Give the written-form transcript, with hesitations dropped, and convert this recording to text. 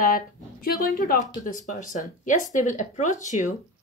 That you're going to talk to this person. Yes, they will approach you.